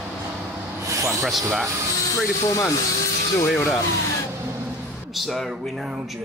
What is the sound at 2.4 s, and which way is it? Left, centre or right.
Speech, left.